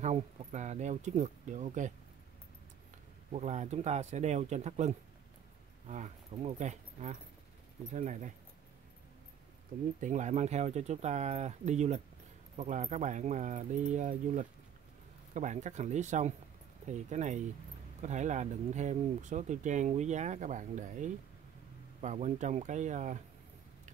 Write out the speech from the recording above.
Hông hoặc là đeo trước ngực đều ok, hoặc là chúng ta sẽ đeo trên thắt lưng cũng ok. Như thế này đây cũng tiện lợi mang theo cho chúng ta đi du lịch, hoặc là các bạn mà đi du lịch, các bạn cất hành lý xong thì cái này có thể là đựng thêm một số tư trang quý giá các bạn để vào bên trong cái.